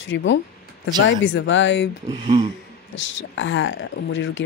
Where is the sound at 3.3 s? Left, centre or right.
Left.